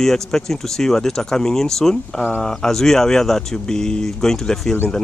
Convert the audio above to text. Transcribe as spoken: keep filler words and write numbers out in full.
Expecting to see your data coming in soon, uh, as we are aware that you'll be going to the field in the